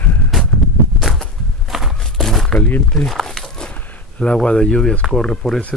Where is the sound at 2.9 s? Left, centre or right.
Centre.